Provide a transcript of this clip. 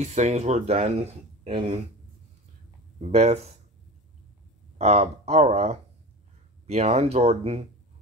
These things were done in Bethabara, beyond Jordan,